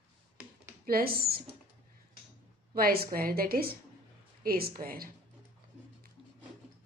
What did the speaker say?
plus y square, that is a square.